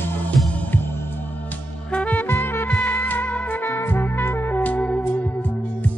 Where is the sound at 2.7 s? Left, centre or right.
Left.